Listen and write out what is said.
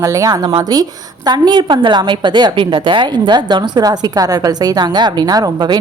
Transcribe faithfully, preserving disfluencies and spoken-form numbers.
இல்லையா, அந்த மாதிரி தண்ணீர் பந்தல் அமைப்பது அப்படின்றத இந்த தனுசு ராசிக்காரர்கள் செய்தாங்க அப்படின்னா ரொம்பவே.